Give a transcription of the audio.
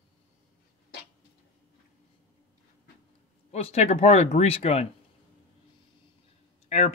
Let's take apart a grease gun. Air.